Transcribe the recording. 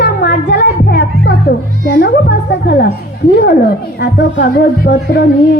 মার জ্বালায় ভ্যাপ কত। কেন গো পাস্তা খালা, কি হলো? এত কাগজপত্র নিয়ে?